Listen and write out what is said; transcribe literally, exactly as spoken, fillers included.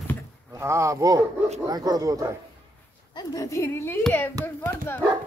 Bravo! Ancora due o tre. Tanto tiri lì e per forza.